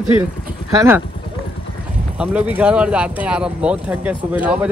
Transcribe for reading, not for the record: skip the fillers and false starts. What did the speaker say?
फिर, है ना। हम लोग भी घर वर जाते हैं यार, अब बहुत थक गए, सुबह 9 बजे।